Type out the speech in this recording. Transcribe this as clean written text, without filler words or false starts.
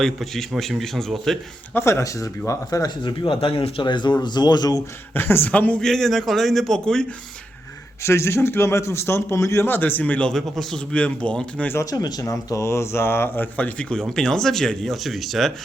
Płaciliśmy 80 zł. Afera się zrobiła, afera się zrobiła. Daniel wczoraj złożył zamówienie na kolejny pokój. 60 km stąd, pomyliłem adres e-mailowy, po prostu zrobiłem błąd. No i zobaczymy, czy nam to zakwalifikują. Pieniądze wzięli, oczywiście.